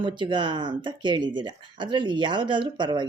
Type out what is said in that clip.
ಮುಚ್ಚುಗ ಅಂತ ಕೇಳಿದ್ದೀರ. ಅದರಲ್ಲಿ ಯಾವುದಾದ್ರೂ ಪರವಾಗಿಲ್ಲ.